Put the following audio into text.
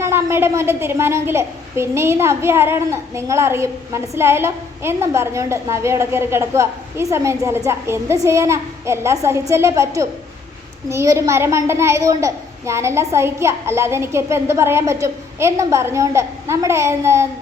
അമ്മയുടെ മോന്റെ തീരുമാനമെങ്കിൽ പിന്നെ ഈ നവ്യ ആരാണെന്ന് നിങ്ങളറിയും, മനസ്സിലായല്ലോ എന്നും പറഞ്ഞുകൊണ്ട് നവ്യ അവിടെ കയറി കിടക്കുക. ഈ സമയം ജലജ, എന്ത് ചെയ്യാനാ, എല്ലാം സഹിച്ചല്ലേ പറ്റൂ. നീ ഒരു മരമണ്ടനായതുകൊണ്ട് ഞാനെല്ലാം സഹിക്കുക, അല്ലാതെ എനിക്കിപ്പോൾ എന്ത് പറയാൻ പറ്റും എന്നും പറഞ്ഞുകൊണ്ട് നമ്മുടെ.